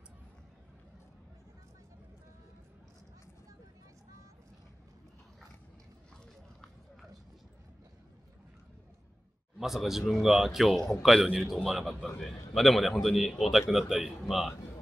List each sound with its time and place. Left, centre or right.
9.6 s a man's voice: centre